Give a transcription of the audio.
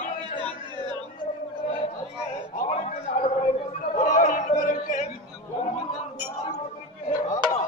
அவனுக்கு 4 மணி.